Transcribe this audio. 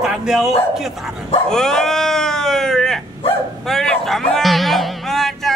तान्दै हो के तान?